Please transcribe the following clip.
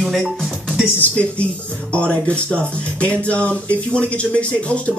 Unit, This is 50, all that good stuff. And if you want to get your mixtape hosted